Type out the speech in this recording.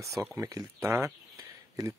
Só como é que ele tá. Ele